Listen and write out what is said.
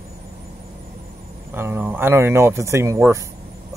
I don't know. I don't even know if it's even worth.